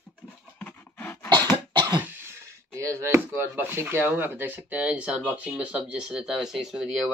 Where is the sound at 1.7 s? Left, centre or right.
Right.